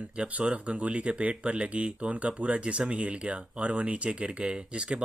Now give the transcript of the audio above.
जब सौरव गांगुली के पेट पर लगी तो उनका पूरा जिस्म ही हिल गया और वो नीचे गिर गए, जिसके।